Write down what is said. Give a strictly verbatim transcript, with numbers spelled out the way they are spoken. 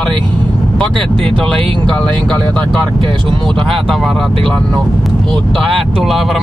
Pari pakettia tolle Inkalle. Inkalle jotain karkkeja sun muuta häätavaraa tilannut. Mutta häät tullaan varmaan.